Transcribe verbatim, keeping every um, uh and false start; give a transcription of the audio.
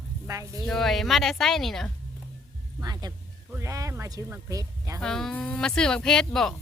บายดี โดยมาได้ไส้นี่นะ มาแต่ผู้แลมาชื่อมักเพชรแต่ อ๋อมาซื้อมักเพชรบ่